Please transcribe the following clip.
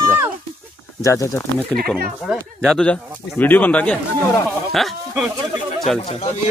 जा जा जा जा, मैं क्लिक करूंगा। जा तो जा, वीडियो बन रहा क्या? हाँ? चल चल।